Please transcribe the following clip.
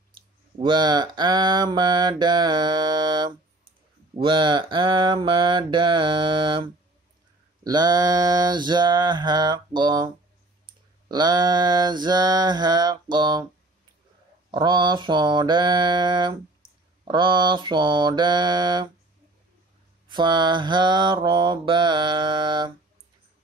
Wa amada, wa amada. La zahaqa, la zahaqa. Rasada, rasada. Faharaba.